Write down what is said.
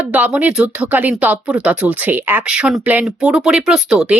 দমনে যুদ্ধকালীন তৎপরতা চলছে, অ্যাকশন প্ল্যান পুরোপুরি প্রস্তুত।